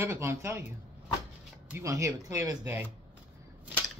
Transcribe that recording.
Gonna tell you. You're gonna hear it clear as day.